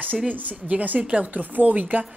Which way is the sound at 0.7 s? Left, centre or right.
Right.